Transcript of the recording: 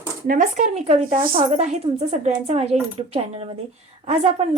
नमस्कार, मी कविता. स्वागत आहे तुमचं सगळ्यांचं माझ्या यूट्यूब चॅनलमध्ये. आज आपण